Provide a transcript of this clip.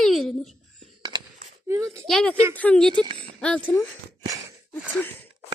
Görünür. Gel bakayım, tam getir altını. Atayım.